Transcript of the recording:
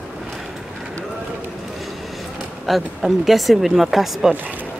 I'm guessing with my passport.